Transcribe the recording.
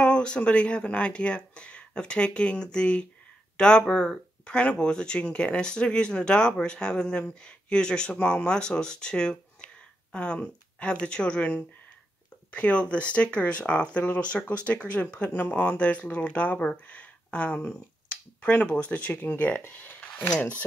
Somebody have an idea of taking the dauber printables that you can get, and instead of using the daubers, having them use their small muscles to have the children peel the stickers off, the little circle stickers, and putting them on those little dauber printables that you can get. And so